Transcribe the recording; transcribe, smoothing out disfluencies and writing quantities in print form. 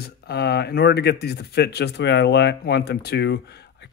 In order to get these to fit just the way I want them to, I